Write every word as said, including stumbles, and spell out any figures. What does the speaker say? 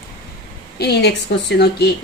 ഇനി next question നോക്കി.